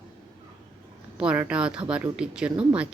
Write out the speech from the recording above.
পরোটা অথবা রুটির জন্য মাখিয়ে।